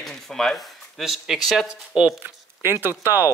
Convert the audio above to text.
Voor mij. Dus ik zet op in totaal.